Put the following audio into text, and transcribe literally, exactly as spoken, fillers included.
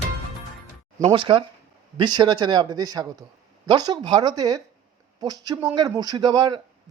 নমস্কার, বিশ্বের রচনায় আপনাদের স্বাগত। দর্শক, ভারতের পশ্চিমবঙ্গের মুর্শিদাবাদ।